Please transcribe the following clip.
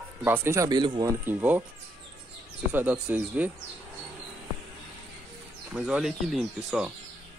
Bastante abelha voando aqui em volta. Não sei se vai dar pra vocês verem. Mas olha aí que lindo, pessoal.